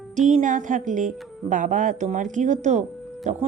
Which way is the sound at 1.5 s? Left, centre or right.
Right.